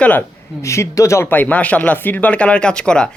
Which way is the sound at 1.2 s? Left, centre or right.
Left.